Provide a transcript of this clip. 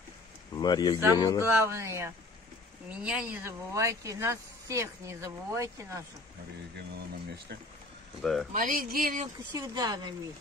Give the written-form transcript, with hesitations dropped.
Марья Самое Евгеньевна. Главное, меня не забывайте, нас всех не забывайте наших. Мария Евгеньевна на месте. Да. Мария Евгеньевна всегда на месте.